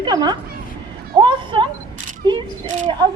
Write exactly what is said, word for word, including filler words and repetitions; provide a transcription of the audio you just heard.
Ama olsun, biz e, az